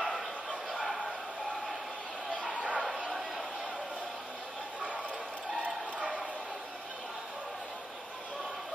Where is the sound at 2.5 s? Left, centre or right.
Right.